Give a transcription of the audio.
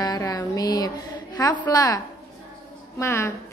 Rami. Hafla. Ma.